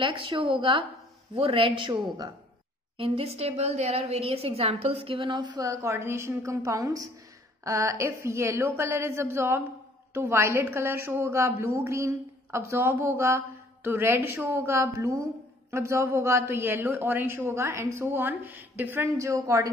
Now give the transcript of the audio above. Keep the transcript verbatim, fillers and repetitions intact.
Show होगा वो red show होगा। In this table there are various examples given of uh, coordination compounds. Uh, if yellow color is absorbed तो violet color show होगा, blue green absorb होगा तो red show होगा, blue absorb होगा तो yellow orange show होगा, and so on. Different जो coordination.